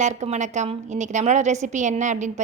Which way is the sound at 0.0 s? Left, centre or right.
Right.